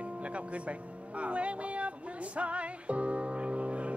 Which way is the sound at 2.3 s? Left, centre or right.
Right.